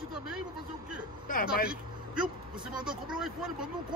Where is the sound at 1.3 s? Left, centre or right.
Left.